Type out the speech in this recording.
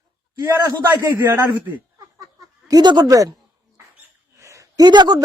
কি আরে সুদাইতেছি এটার ভিতরে। কি দিয়ে করবেন? কি দিয়ে করবেন?